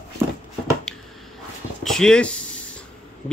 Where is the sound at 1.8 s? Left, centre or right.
Centre.